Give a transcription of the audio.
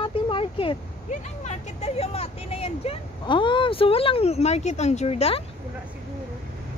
Market. Yan ang market daw, yung mati na yan dyan. Oh, so walang market ang Jordan? Wala siguro.